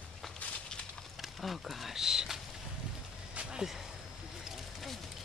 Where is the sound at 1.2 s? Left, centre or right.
Centre.